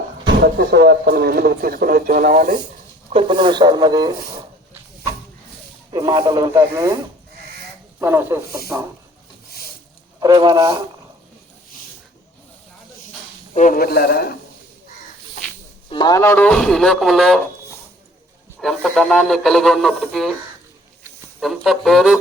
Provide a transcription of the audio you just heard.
సత్య సువార్తను మీ ముందుకు తీసుకుని వచ్చి ఉన్నామండి. కొద్ది నిమిషాలు మరి ఈ మాటలు ఉంటారని మనం చేసుకుంటున్నాం. ప్రేమన ఏం బిడ్డలారా, మానవుడు ఈ లోకంలో ఎంత ధనాన్ని కలిగి ఉన్నప్పటికీ, ఎంత పేరు.